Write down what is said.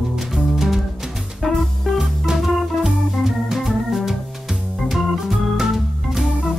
(no speech)